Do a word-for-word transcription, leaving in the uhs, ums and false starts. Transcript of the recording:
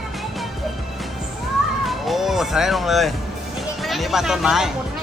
โอ้สไลด์ลงเลย อันนี้บ้านต้นไม้